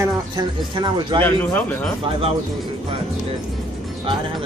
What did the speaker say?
It's 10 hours driving. You got a new helmet, huh? 5 hours in class. Yeah. I didn't have.